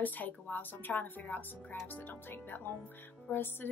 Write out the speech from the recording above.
Those take a while, so I'm trying to figure out some crafts that don't take that long for us to do.